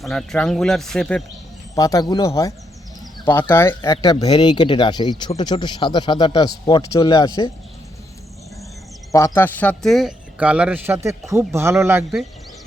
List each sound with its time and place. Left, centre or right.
0.0 s speech: centre
1.7 s speech: centre
9.1 s speech: centre